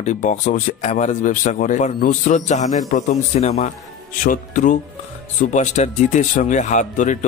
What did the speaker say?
Box অফিসে average ব্যবসা করে। এবার নুসরত জাহানের প্রথম সিনেমা শত্রু সুপারস্টার জিতের সঙ্গে হাত ধরে।